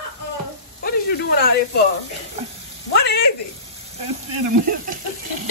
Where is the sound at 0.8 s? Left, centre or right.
Left.